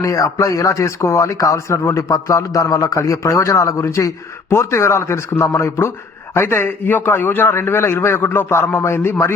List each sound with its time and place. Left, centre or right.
0.0 s a man's voice: left